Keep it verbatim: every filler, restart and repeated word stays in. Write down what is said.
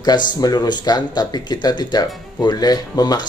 Tugas meluruskan, tapi kita tidak boleh memaksa.